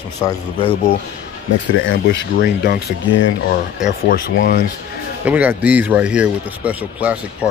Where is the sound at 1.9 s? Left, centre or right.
Left.